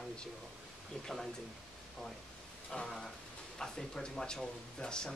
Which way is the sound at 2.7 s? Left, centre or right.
Centre.